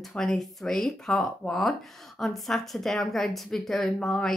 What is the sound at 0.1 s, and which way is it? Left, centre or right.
Speech, centre.